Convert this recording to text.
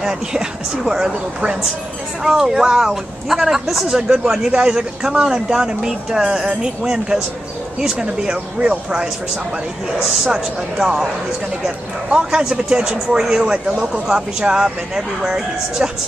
And yes, you are a little prince. Oh wow, this is a good one. You guys come on down and meet Win, because he's going to be a real prize for somebody. He is such a doll. He's going to get all kinds of attention for you at the local coffee shop and everywhere. He's just